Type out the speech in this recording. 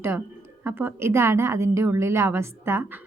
കേട്ടോ. അപ്പോൾ ഇതാണ് അതിന്റെ ഉള്ളിലെ അവസ്ഥ.